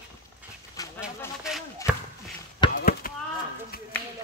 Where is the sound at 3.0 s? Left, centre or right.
Left.